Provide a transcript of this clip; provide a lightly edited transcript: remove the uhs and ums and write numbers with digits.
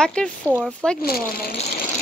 Back and forth like normal.